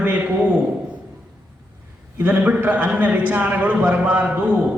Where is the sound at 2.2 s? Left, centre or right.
Right.